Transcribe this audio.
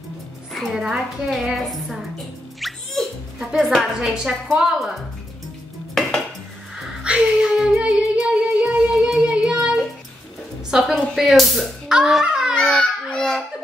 Será que é essa? Tá pesado, gente. É cola? Ai, ai, ai, ai, ai, ai, ai, ai, ai, ai, ai, ai. Só pelo peso. Ah!